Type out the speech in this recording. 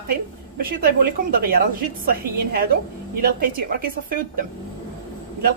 باش يطيبوا لكم دغيا، راه جد صحيين هادو. الا لقيتي راه كيصفيو الدم. الا.